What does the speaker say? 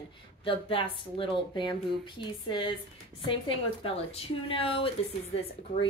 The best little bamboo pieces. Same thing with Bellatuno. This is this great